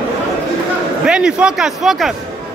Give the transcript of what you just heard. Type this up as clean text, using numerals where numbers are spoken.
Benny, focus, focus.